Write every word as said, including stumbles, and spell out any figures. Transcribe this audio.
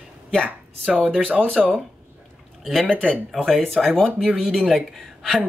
Yeah, so there's also limited, okay? So I won't be reading like hundreds.